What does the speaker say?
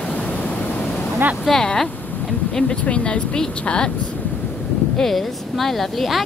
And up there, in between those beach huts, is my lovely